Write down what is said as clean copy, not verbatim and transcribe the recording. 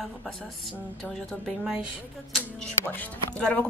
Eu vou passar assim, então eu já tô bem mais disposta. Agora eu vou